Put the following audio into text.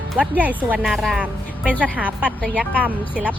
วัดใหญ่สุวรรณาราม เป็นสถาปัตยกรรมศิล